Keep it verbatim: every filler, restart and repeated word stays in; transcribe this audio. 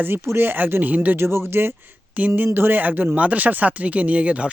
গাজীপুরে একজন হিন্দু যুবক যে তিন দিন ধরে একজন মাদ্রাসার ছাত্রীকে নিয়ে গিয়ে ধর্ষণ।